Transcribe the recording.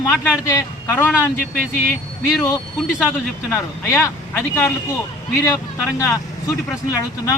మాట్లాడితే కరోనా అని చెప్పేసి మీరు కుంటి సాకులు చెప్తున్నారు. అయ్యా, అధికారులకు మీడియా తరంగా సూటి ప్రశ్నలు అడుగుతున్నాం.